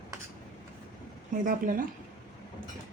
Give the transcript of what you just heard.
मैदा आपल्याला.